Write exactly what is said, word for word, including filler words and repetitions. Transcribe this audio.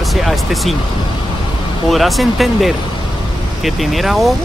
A este síntoma. Podrás entender que tener ahogo.